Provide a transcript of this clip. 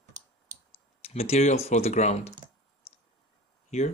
Material for the ground. Here.